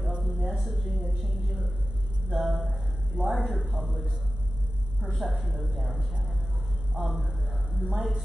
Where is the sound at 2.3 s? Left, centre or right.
Centre.